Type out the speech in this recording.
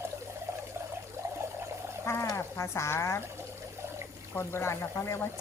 ถ้าภาษา คนโบราณเราเขาเรียกว่า